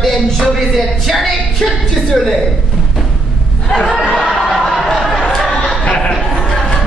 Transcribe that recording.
Je vais éternuer Cirque du Soleil.